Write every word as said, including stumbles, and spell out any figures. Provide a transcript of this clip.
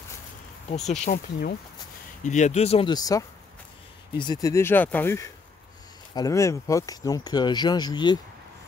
Pour ce champignon, il y a deux ans de ça, ils étaient déjà apparus à la même époque, donc euh, juin, juillet.